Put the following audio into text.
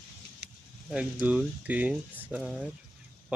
1 2 3 4।